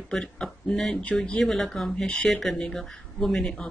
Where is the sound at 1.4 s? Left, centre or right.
Centre.